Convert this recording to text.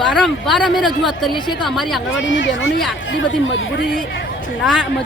વારંવાર અમે રજૂઆત કરીએ છીએ કે અમારી આંગણવાડીની બહેનોની આટલી બધી મજબૂરી ના.